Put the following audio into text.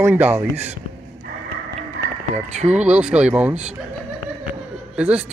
Selling dollies. We have two little Skellybones. Is this